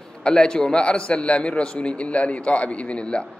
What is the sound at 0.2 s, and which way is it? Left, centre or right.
A man's voice, centre.